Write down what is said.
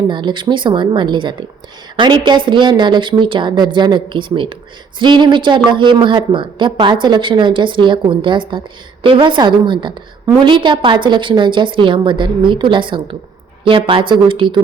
लक्ष्मी समान मानले जाते आणि त्या स्त्रियांना लक्ष्मीचा दर्जा नक्कीच मिळतो. स्त्रीने विचारलं, हे महात्मा, त्या पाच लक्षणांच्या स्त्रिया कोणत्या असतात? तेव्हा साधू म्हणतात, मुली, त्या पाच लक्षणांच्या स्त्रियांबद्दल मी तुला सांगतो. या पाच गोष्टी.